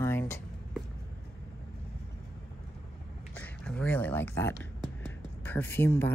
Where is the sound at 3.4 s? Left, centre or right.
Centre.